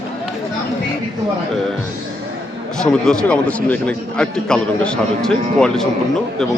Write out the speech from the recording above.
সমুদ্র দর্শক, আমাদের সামনে এখানে আরেকটি কালো রঙের সার হচ্ছে, কোয়ালিটি সম্পন্ন এবং।